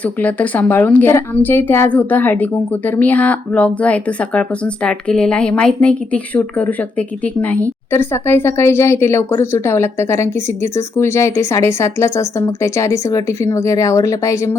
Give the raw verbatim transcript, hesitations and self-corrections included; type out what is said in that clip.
चुकलं तर सांभाळून घ्या. तर आमच्या इथे आज होतं हळदी कुंकू. तर मी हा व्लॉग जो आहे तो सकाळपासून स्टार्ट केलेला आहे. माहीत नाही किती शूट करू शकते, किती नाही. तर सकाळी सकाळी जे आहे ते लवकरच उठावं लागतं, कारण की सिद्धीचं स्कूल जे आहे ते साडेसातलाच असतं. मग त्याच्या आधी सगळं टिफिन वगैरे आवरलं पाहिजे. मग.